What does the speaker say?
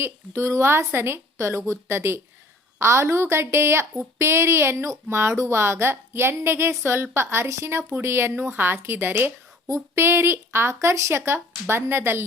ದುರ್ವಾಸನೆ ತೊಲಗುತ್ತದೆ. ಆಲೂಗಡ್ಡೆಯ ಉಪ್ಪೇರಿಯನ್ನು ಮಾಡುವಾಗ ಎಣ್ಣೆಗೆ ಸ್ವಲ್ಪ ಅರಿಶಿನ ಪುಡಿಯನ್ನು ಹಾಕಿದರೆ ಉಪ್ಪೇರಿ ಆಕರ್ಷಕ ಬಣ್ಣದಲ್ಲಿ.